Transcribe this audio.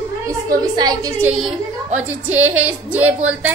इसको भी साइकिल चाहिए। और जो जे है, जे बोलता है।